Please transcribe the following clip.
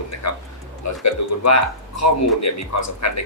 นะครับ เราจะดูกันว่าข้อมูลเนี่ยมีความสำคัญใน